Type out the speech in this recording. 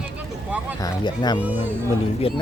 หางเวียดนาม มื้อนี้เวียดนาม